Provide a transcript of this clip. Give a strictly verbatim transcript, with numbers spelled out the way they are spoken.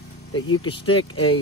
that you can stick a